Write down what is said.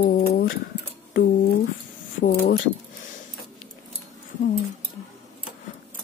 4 2 4 4.